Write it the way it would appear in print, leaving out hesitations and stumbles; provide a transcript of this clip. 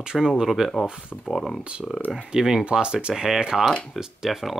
I'll trim a little bit off the bottom too. Giving plastics a haircut is definitely